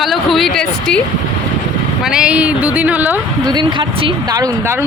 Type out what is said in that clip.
ভালো, খুবই টেস্টি। মানে এই দুদিন হলো, দুদিন খাচ্ছি, দারুণ দারুণ।